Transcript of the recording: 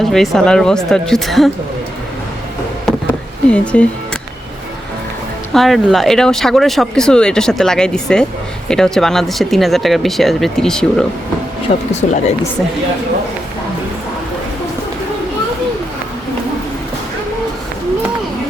আসবে এই সালার বস্তার জুতা। এই যে, আর এটা সাগরের সব কিছু এটার সাথে লাগাই দিছে। এটা হচ্ছে বাংলাদেশে 3000 টাকার বেশি আসবে, 30 ইউরো। সব কিছু লাগাই দিছে।